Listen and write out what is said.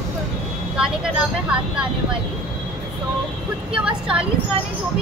गाने का नाम है हाथ ना आने वाली। तो खुद की आवाज़ 40 गाने जो भी।